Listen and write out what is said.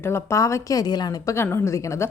പാവയ്ക്ക അരിയലാണ് ഇപ്പോൾ കണ്ടുകൊണ്ടിരിക്കുന്നത്.